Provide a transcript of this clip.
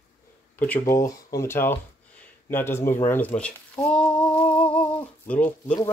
Put your bowl on the towel. Now it doesn't move around as much. Oh, little.